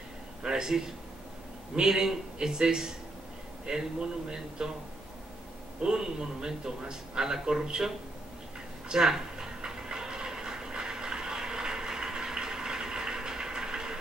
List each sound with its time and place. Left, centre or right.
0.4 s a man's voice: centre
5.8 s a man's voice: centre
8.8 s a sound: centre